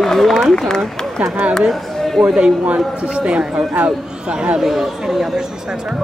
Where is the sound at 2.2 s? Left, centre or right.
Right.